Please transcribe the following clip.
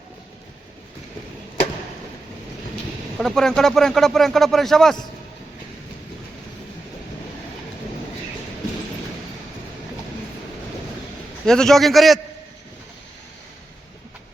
कडेपर्यंत, कडेपर्यंत, कडेपर्यंत, कडेपर्यंत, शाबास. येतो जॉगिंग करीत.